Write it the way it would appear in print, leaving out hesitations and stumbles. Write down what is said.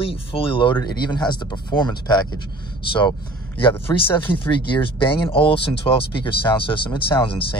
Fully loaded. It even has the performance package. So you got the 373 gears, Bang & Olufsen 12 speaker sound system. It sounds insane.